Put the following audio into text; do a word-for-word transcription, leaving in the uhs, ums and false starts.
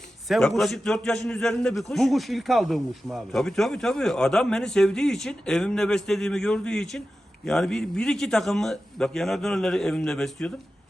Sen kuş, Yaklaşık dört yaşın üzerinde bir kuş. Bu kuş ilk aldığın kuş mu abi? Tabii tabii tabii. Adam beni sevdiği için, evimde beslediğimi gördüğü için yani bir, bir iki takımı, bak yanar dönerleri evimde besliyordum.